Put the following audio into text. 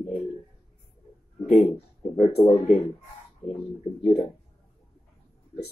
A game, a virtual game in computer. The